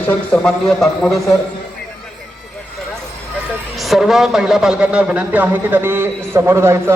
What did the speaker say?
सन्माननीय ताकमोदे सर. सर्व महिला पालकांना विनंती आहे की त्यांनी समोर जायचं.